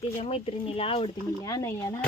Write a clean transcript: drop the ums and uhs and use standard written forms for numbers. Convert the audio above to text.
त्याच्या मैत्रिणीला आवडते म्हणजे अनयाला.